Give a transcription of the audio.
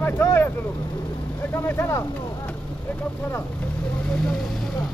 Mai tha ya dulu. Kamai thana. Kam thana.